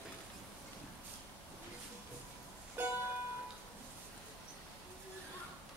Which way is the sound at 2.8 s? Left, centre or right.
Right.